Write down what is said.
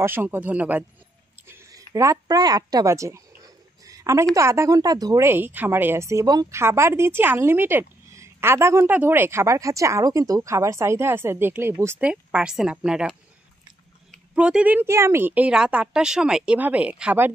অসংখ্য ধন্যবাদ। রাত প্রায় 8টা বাজে, আমরা কিন্তু আধা ঘন্টা ধরেই খামারে আছি এবং খাবার দিচ্ছি আনলিমিটেড। আধা ঘন্টা ধরে খাবার খাচ্ছে, আরও কিন্তু খাবার চাহিদা আছে, দেখলেই বুঝতে পারছেন আপনারা। প্রতিদিন কি আমি এই রাত 8টার সময় এভাবে খাবার